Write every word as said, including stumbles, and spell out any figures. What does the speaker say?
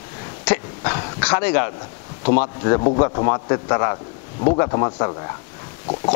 て彼が止まってて僕が止まってったら、僕が止まってたらだよ。こ